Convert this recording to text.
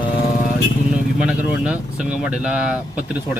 इथून विमानगरवरनं संगमवाडीला पत्रे सोडायचे.